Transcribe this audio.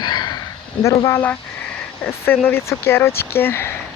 Дарувала синові цукерочки.